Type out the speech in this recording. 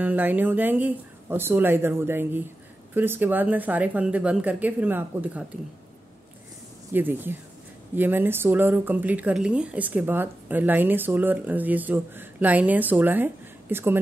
लाइनें हो जाएंगी और 16 इधर हो जाएंगी। फिर उसके बाद मैं सारे फंदे बंद करके फिर मैं आपको दिखाती हूँ। ये देखिए, ये मैंने 16 रो कंप्लीट कर ली है। इसके बाद लाइनें 16, ये जो लाइनें 16 हैं इसको मैंने।